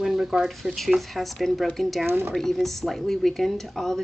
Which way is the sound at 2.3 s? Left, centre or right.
Centre.